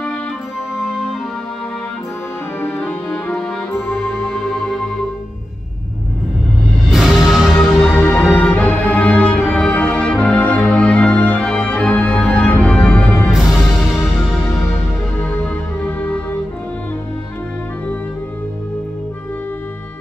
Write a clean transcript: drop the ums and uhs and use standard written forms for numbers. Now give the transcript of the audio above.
(no speech)